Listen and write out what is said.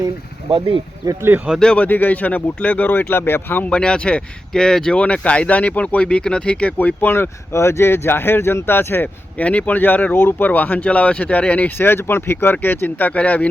બદી એટલી હદે વધી ગઈ છે અને બુટલેગરો એટલા બેફામ બન્યા છે કે જેઓને કાયદાની પણ કોઈ બીક નથી કે કોઈ પણ જે જાહેર જનતા છે એની પણ જ્યારે રોડ ઉપર વાહન ચલાવે છે ત્યારે એની સહેજ પણ ફિકર કે ચિંતા કર્યા વિના.